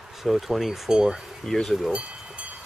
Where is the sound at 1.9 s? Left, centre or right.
Right.